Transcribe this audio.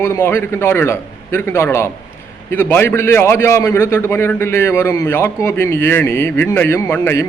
விரோதமாக இருக்கின்றார்களாம். இது பைபிளிலே ஆதியாகமம் 28:12 வரும் யாக்கோபின் ஏணி விண்ணையும் மண்ணையும்.